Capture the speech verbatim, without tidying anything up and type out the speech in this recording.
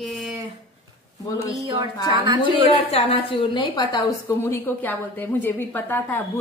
ये बोलो मुड़ी और चानाचूर। मुड़ी और चानाचूर नहीं पता उसको, मुड़ी को क्या बोलते हैं, मुझे भी पता था।